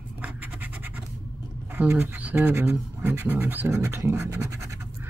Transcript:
Well, there's a 7. There's not a 17 though.